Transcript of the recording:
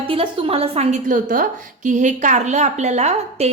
तिलाच तुम्हाला सांगितलं होतं की हे कारलं आपल्याला.